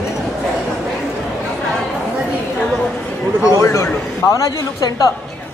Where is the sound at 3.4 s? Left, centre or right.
Left.